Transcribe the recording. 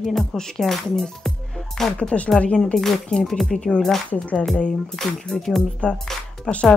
Yine hoş geldiniz. Arkadaşlar, yine de yepyeni bir videoyla sizlerleyim. Bugünkü videomuzda başarılı